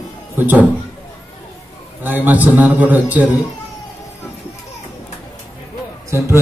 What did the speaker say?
కూర్చోండి. అలాగే మా చిన్నాన్న కూడా వచ్చారు. సెంటర్.